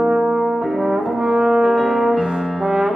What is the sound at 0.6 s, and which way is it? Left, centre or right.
Brass instrument, centre.